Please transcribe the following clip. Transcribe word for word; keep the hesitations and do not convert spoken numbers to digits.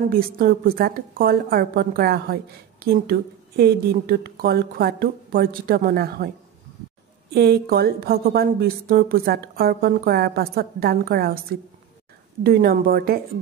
বিষ্ণুৰ পূজাত কল অৰ্পণ কৰা হয়, কিন্তু এই দিনটোত কল খোৱাটো বৰ্জিত মনা হয়। এই কল ভগৱান বিষ্ণুৰ পূজাত অৰ্পণ কৰাৰ পাছত দান কৰা উচিত। দুই নম্বৰতে।